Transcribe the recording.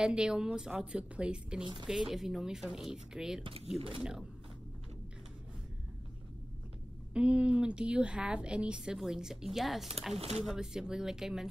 And they almost all took place in 8th grade. If you know me from 8th grade, you would know. Do you have any siblings? Yes, I do have a sibling. Like I mentioned.